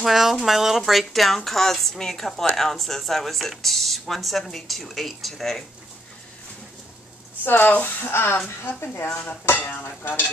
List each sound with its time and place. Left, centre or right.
0.0 s speech: centre
7.4 s speech: left
9.1 s dishes: left
9.7 s speech: left